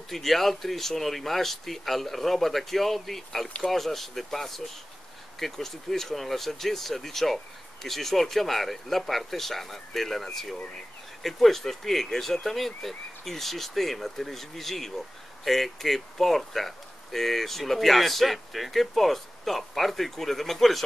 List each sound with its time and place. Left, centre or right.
0.1 s speech: centre